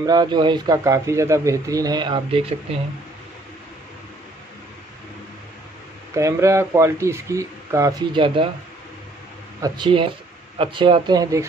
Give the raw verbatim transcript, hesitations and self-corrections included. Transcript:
Camera जो है इसका काफ़ी ज़्यादा बेहतरीन है, आप देख सकते हैं। कैमरा क्वालिटी इसकी काफ़ी ज़्यादा अच्छी है, अच्छे आते हैं, देख।